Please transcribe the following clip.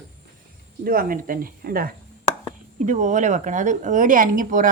ഇതും അങ്ങനെ തന്നെ കണ്ടാ, ഇതുപോലെ വെക്കണം. അത് ഏടി അനങ്ങിപ്പോറ.